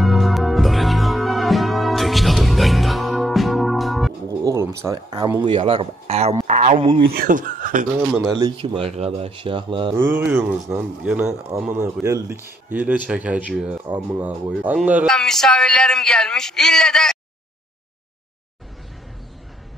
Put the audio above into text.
誰にも敵などいないんだ。 Oğlum sana amını yalarım. Amını yalarım. Selamun aleyküm arkadaşlar. Ne örüyorsunuz lan? Gene amına geldik. Hile çekeceği amına koyup. Ankara Misafirlerim gelmiş. İlle de.